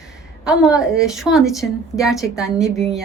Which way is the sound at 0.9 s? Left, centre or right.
Centre.